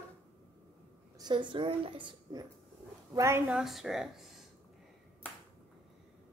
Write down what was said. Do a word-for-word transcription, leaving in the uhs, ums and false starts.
Says the rhinoceros.